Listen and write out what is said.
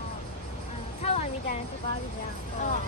タワーみたいなとこあるじゃん。